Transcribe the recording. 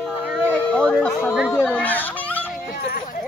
Orders have been given.